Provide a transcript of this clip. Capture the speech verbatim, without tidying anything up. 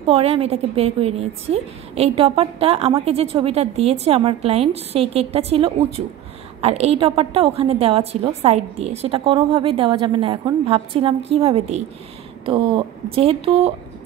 পরে আমি এটাকে বের করে নিয়েছি। এই টপারটা আমাকে যে ছবিটা দিয়েছে আমার ক্লায়েন্ট, সেই কেকটা ছিল উঁচু, আর এই টপারটা ওখানে দেওয়া ছিল সাইড দিয়ে, সেটা কোনোভাবেই দেওয়া যাবে না এখন। ভাবছিলাম কিভাবে দিই, তো যেহেতু।